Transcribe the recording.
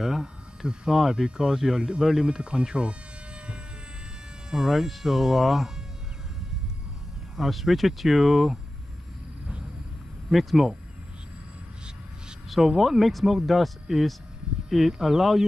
To fly because you have very limited control. Alright, so I'll switch it to MixMode. So what mix mode does is it allows you